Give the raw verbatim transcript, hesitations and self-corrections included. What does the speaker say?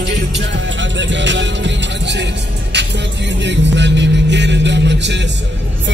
Get tired, I think I let 'em get my chest. Fuck you niggas, I need to get it out my chest.